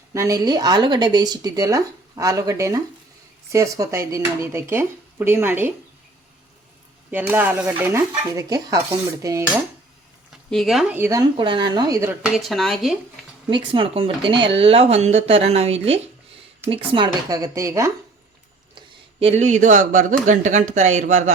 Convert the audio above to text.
ನಾನಿಲ್ಲಿ ಆಲೂಗಡ್ಡೆ ಬೇಯಿಸಿಟ್ಟಿದ್ದೆಲ್ಲ, ಆಲೂಗಡ್ಡೆನ ಸೇರಿಸ್ಕೊತಾ ಇದ್ದೀನಿ ನೋಡಿ. ಇದಕ್ಕೆ ಪುಡಿ ಮಾಡಿ ಎಲ್ಲ ಆಲೂಗಡ್ಡೆನ ಇದಕ್ಕೆ ಹಾಕೊಂಡ್ಬಿಡ್ತೀನಿ. ಈಗ ಇದನ್ನು ಕೂಡ ನಾನು ಇದರೊಟ್ಟಿಗೆ ಚೆನ್ನಾಗಿ ಮಿಕ್ಸ್ ಮಾಡ್ಕೊಂಡ್ಬಿಡ್ತೀನಿ. ಎಲ್ಲ ಒಂದು ಥರ ನಾವಿಲ್ಲಿ ಮಿಕ್ಸ್ ಮಾಡಬೇಕಾಗತ್ತೆ. ಈಗ ಎಲ್ಲೂ ಇದು ಆಗಬಾರ್ದು, ಗಂಟು ಗಂಟು ಥರ ಇರಬಾರ್ದು.